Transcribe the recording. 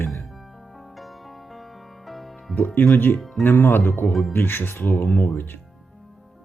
Бо іноді нема до кого більше слова мовить.